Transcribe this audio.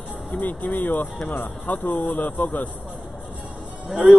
Give me your camera. How to the focus?